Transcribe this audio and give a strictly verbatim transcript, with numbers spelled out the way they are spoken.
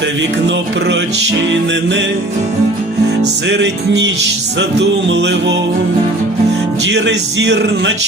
Вікно прочинене, зирить ніч задумливо, діре зір на.